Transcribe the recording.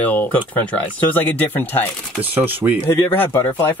cooked french fries. So it's like a different type. It's so sweet. Have you ever had butterfly